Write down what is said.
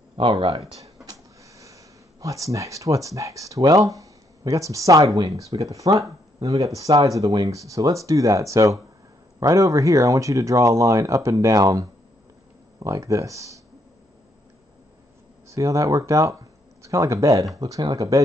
All right. What's next? What's next? Well, we got some side wings. We got the front, and then we got the sides of the wings. So let's do that. So right over here, I want you to draw a line up and down like this. See how that worked out? It's kind of like a bed. Looks kind of like a bed.